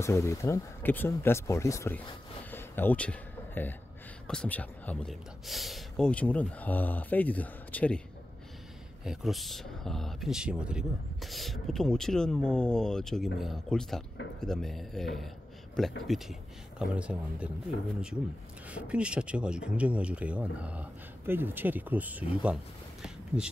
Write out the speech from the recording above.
소개드리기는 깁슨 레스폴 Historic 57 custom shop 모델입니다. 이 친구는 faded cherry gloss finish 모델이고요. 보통 57은 뭐 저기 뭐야 gold top, 그 다음에 black beauty 가만히 사용하면 되는데, 이거는 지금 finish 자체가 아주 굉장히 아주 rare한 faded cherry gloss 유광 finish.